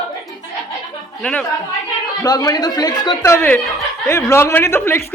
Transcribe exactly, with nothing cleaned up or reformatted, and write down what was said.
না না, ব্লগ মানে তো ফ্লেক্স করতে হবে। এই ব্লগ মানে তো ফ্লেক্স।